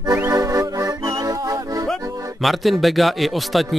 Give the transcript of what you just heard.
Martin Bega i ostatní.